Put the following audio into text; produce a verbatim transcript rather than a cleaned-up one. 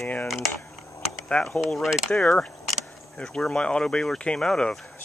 And that hole right there is where my auto baler came out of.